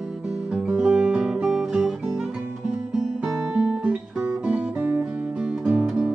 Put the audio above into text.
(no speech)